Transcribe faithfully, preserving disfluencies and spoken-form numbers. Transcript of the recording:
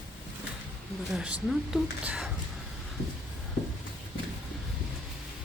Обережно тут.